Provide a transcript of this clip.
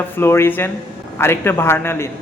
Florigen, আরেকটা ভার্নালিন।